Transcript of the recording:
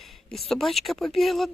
І собачка побігла.